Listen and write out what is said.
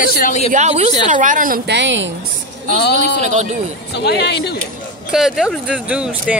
Y'all, we was finna ride on them things. We was really finna go do it. So why y'all ain't do it? Cause there was this dude standing.